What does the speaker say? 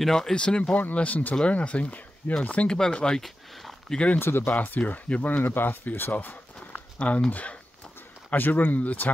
You know, it's an important lesson to learn, I think. You know, think about it like you get into the bath, you're running a bath for yourself, and as you're running the